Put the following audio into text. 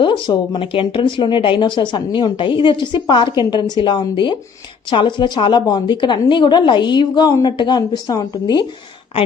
So మనకి entrance లోనే dinosaurs అన్నీ ఉంటాయి. ఇది వచ్చేసి పార్క్ ఎంట్రన్స్ ఇలా ఉంది. చాలా చాలా చాలా బాగుంది. ఇక్కడ అన్ని కూడా లైవ్ గా ఉన్నట్టుగా అనిపిస్తూ ఉంటుంది. అండ్.